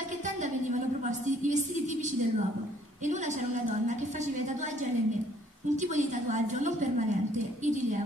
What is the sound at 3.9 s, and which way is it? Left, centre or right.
Speech, centre.